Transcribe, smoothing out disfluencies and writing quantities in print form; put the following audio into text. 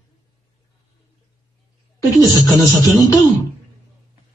La Guinée, ça fait longtemps.